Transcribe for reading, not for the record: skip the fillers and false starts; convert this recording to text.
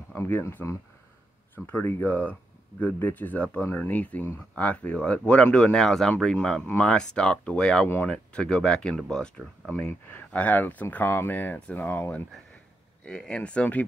I'm getting some pretty good bitches up underneath him, I feel. What I'm doing now is I'm breeding my stock the way I want it to go back into Buster. I mean, I had some comments and all, and some people.